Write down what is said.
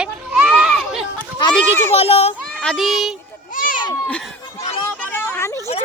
আদি কিছু বলো। আদি। আমি কিছু।